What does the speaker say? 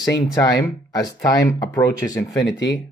Same time, as time approaches infinity,